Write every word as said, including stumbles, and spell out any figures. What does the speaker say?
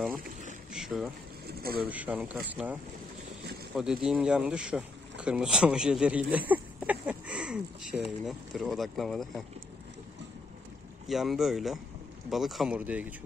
Şu. O da Büşra'nın kasnağı. O dediğim yem de şu. Kırmızı ojeleriyle. Şöyle. Dur, odaklamadı. Heh. Yem böyle. Balık hamuru diye geçiyor.